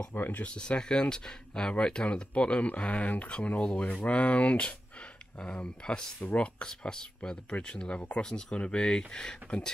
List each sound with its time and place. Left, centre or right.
0.1 s speech: left
0.4 s speech: centre